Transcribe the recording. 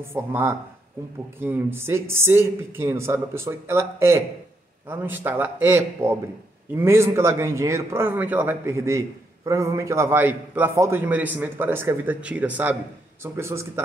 Conformar com um pouquinho, de ser pequeno, sabe? A pessoa, ela não está, ela é pobre. E mesmo que ela ganhe dinheiro, provavelmente ela vai perder. Provavelmente ela vai, pela falta de merecimento, parece que a vida tira, sabe? São pessoas que